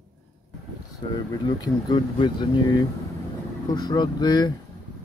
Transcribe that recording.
So we're looking good with the new push rod there.